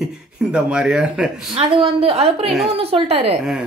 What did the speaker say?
இந்த மாதிரியான அது வந்து அதுக்கப்புறம் இன்னொன்னு சொல்லிட்டாரு.